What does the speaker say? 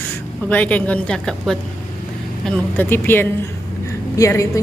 Pokoknya kayak nggon cagak buat anu, jadi biar itu.